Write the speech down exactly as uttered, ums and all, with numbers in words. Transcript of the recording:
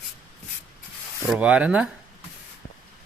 Проварена.